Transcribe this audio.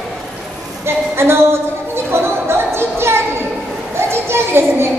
で、ちなみにこのドンチッチ味ですね。